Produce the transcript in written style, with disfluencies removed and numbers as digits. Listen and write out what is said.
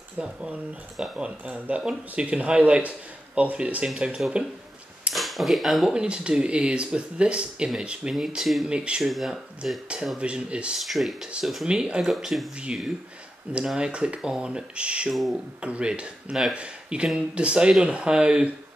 That one, that one, and that one. So you can highlight all three at the same time to open. Okay, and what we need to do is with this image, we need to make sure that the television is straight. So for me, I go up to View, and then I click on Show Grid. Now, you can decide on how